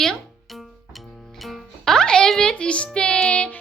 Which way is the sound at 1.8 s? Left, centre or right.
Centre.